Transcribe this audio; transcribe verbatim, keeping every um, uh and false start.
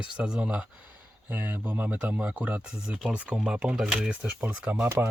Jest wsadzona, e, bo mamy tam akurat z polską mapą, także jest też polska mapa.